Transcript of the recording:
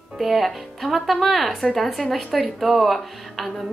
で、たまたまそういう男性の一人と。